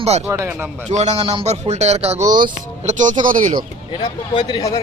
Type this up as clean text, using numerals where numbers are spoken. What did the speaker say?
Chuadanga number. Chuadanga number, ফুল টাকার কাগজ। এটা চলছে কত কিলো? এটা 35,000।